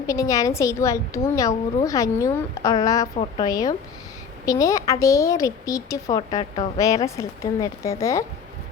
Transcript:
പിന്നെ ഞാനും സെയ്തു അൽത്തും നൗറും ഹഞ്ഞും ഉള്ള ഫോട്ടോയും. പിന്നെ അതേ റിപ്പീറ്റ് ഫോട്ടോ കേട്ടോ, വേറെ സ്ഥലത്ത് നിന്ന് എടുത്തത്.